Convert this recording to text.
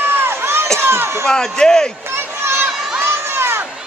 Come on, D!